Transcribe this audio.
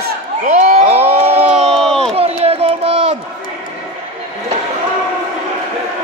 Gól! Výborne, golman!